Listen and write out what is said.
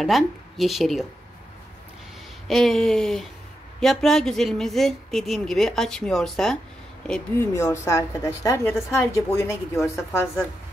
Yeşeriyor. Yaprağı güzelimizi dediğim gibi açmıyorsa, büyümüyorsa arkadaşlar ya da sadece boyuna gidiyorsa, fazla.